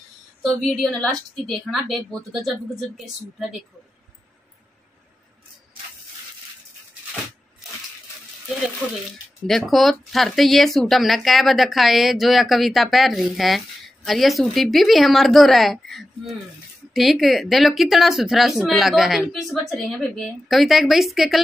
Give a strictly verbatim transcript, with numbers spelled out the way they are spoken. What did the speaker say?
तो वीडियो ने लास्ट तक देखना बे, बहुत गजब गजब के सूट है। देखो ये देखो बे। देखो थरते ये सूट हमने कै बार दिखाए जो या कविता पहन रही है, और ये सूट भी भी हमारे दो है। हम्म ठीक, देख लो कितना सुथरा सूट लगा है। दो तीन पीस बच रहे हैं बेबे। कविता एक भाई इसके कलर।